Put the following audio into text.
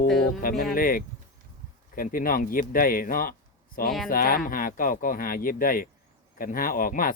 เติม คันมันเลข คันพี่น้องหยิบได้เนาะ 23 59 95 หยิบได้ คันหาออกมา